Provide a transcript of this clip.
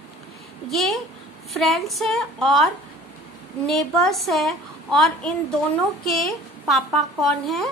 ये फ्रेंड्स हैं और नेबर्स है और इन दोनों के पापा कौन है?